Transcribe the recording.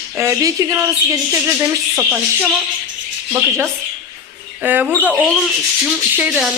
Bir iki gün arası gecikebilir demişti satan kişi ama bakacağız. Burada oğlum şeyde yani.